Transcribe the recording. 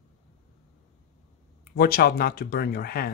Watch out not to burn your hand.